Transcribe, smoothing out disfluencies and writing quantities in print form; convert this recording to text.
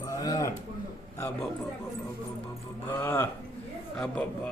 ಅಬ್ಬಬ್ಬಬ್ಬಬ್ಬಬ್ಬಬ್ಬ. ಅಬ್ಬಬ್ಬ.